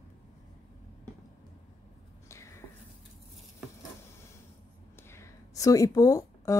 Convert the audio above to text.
so இப்போது